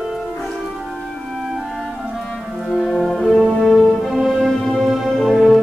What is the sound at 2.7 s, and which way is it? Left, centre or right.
Music, centre.